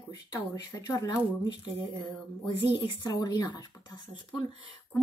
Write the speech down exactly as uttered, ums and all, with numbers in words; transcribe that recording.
Și Taurul și Fecioarele au niște, o zi extraordinară, aș putea să spun, cu